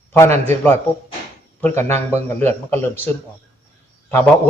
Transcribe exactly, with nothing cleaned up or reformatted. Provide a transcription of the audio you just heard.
พอนั้นเรียบร้อยปุ๊บเพิ่นก็นั่งเบิ่งก็เลือดมันก็เริ่มซึมออก ถ้าบ่อุ